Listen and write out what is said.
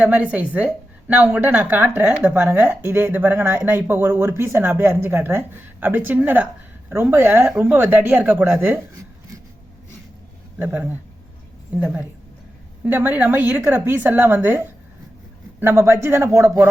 இந்த மாதிரி சைஸு நான் உங்கள்கிட்ட நான் காட்டுறேன். இதை பாருங்கள், இது பாருங்கள். நான் இப்போ ஒரு பீஸை நான் அப்படியே அரிஞ்சு காட்டுறேன். அப்படியே சின்னதாக, ரொம்ப ரொம்ப தடியாக இருக்கக்கூடாது. இதை பாருங்கள், இந்த மாதிரி நம்ம இருக்கிற பீஸ் எல்லாம் வந்து நம்ம பஜ்ஜி தானே போட போகிறோம்.